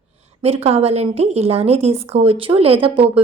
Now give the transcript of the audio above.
మీరు కావాలంటే ఇలానే తీసుకోవచ్చు, లేదా పోపు.